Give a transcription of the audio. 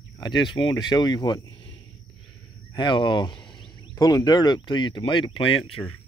I just wanted to show you how pulling dirt up to your tomato plants or